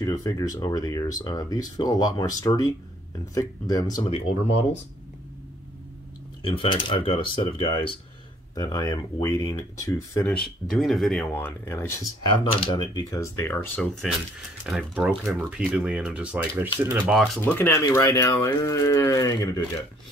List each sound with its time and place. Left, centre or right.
0.0 s speech: centre
6.4 s speech: centre
14.7 s speech: centre